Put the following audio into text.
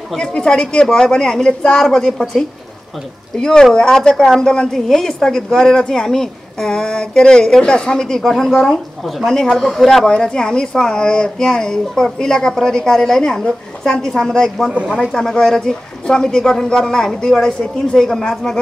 त्यस पछाडि के भयो भने हामीले 4 बजेपछि यो आजको आन्दोलन चाहिँ यहीँ स्थगित गरेर चाहिँ हामी के अरे एउटा समिति गठन गरौँ भन्ने खालको कुरा भएर चाहिँ हामी त्यहाँ इलाका प्रहरी कार्यालय नै हाम्रो शान्ति सामुदायिक वनको फलैचामा गएर चाहिँ समिति गठन गर्नलाई हामी 200-250 300को माझमा।